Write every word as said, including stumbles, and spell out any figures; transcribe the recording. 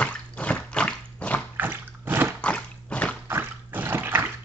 (no speech)